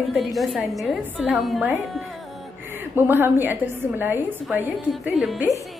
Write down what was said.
Wanita di luar sana, selamat memahami antara sesama lain supaya kita lebih